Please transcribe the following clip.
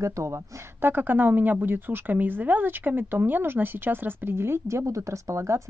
Готово. Так как она у меня будет с ушками и завязочками, то мне нужно сейчас распределить, где будут располагаться.